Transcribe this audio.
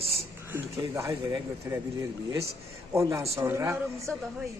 Ülkeyi daha ileriye götürebilir miyiz? Ondan sonra Torunlarımıza daha iyi.